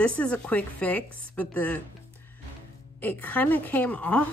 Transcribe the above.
This is a quick fix, but it kind of came off.